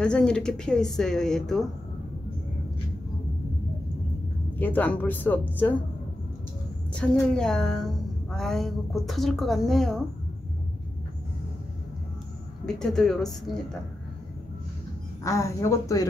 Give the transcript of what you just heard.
여전히 이렇게 피어 있어요. 얘도 안 볼 수 없죠. 천일향. 아이고, 곧 터질 것 같네요. 밑에도 요렇습니다. 아, 요것도 이렇게.